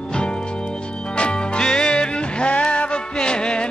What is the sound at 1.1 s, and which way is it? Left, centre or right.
Music, left.